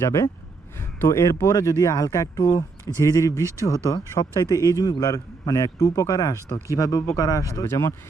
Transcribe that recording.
যাবে। তো এরপরে যদি হালকা একটু ঝিরিঝিরি বৃষ্টি হতো, সবচাইতে এই জমিগুলার মানে একটু উপকারে আসতো। কীভাবে উপকারে আসতো, যেমন